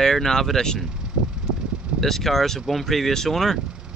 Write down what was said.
Nav Edition. This car is of one previous owner.